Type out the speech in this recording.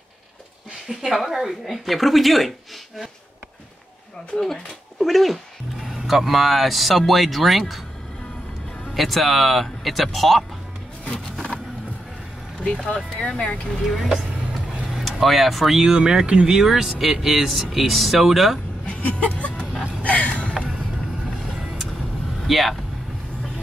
Yeah, what are we doing? Yeah, what are we doing? Going somewhere. What are we doing? Got my Subway drink. It's a pop. What do you call it for your American viewers? Oh yeah, for you American viewers, it is a soda. Yeah.